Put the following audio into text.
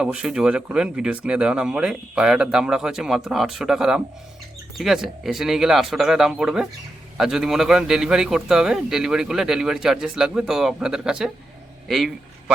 অবশ্যই যোগাযোগ করবেন ভিডিও স্ক্রিনে দেওয়া নম্বরে। পায়রাটার দাম রাখা হয়েছে মাত্র 800 টাকা দাম, ঠিক আছে? এসে নিয়ে গেলে 800 টাকা দাম পড়বে। আর যদি মনে করেন ডেলিভারি করতে হবে, ডেলিভারি করলে ডেলিভারি চার্জেস লাগবে। তো আপনাদের কাছে এই।